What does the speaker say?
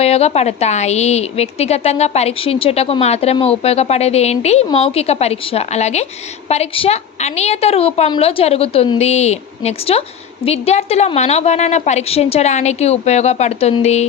ఉపయోగపడతాయి. వ్యక్తిగతంగా పరీక్షించుటకు మాత్రమే ఉపయోగపడేది ఏంటి? మౌఖిక పరీక్ష. అలాగే పరీక్ష అనియత రూపంలో జరుగుతుంది. నెక్స్ట్ విద్యార్థుల మనోగుణాన్ని పరీక్షించడానికి ఉపయోగపడుతుంది.